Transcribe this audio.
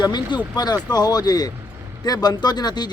જમીનથી ઉપર રસ્તો હોવો જોઈએ, તે બનતો જ નથી.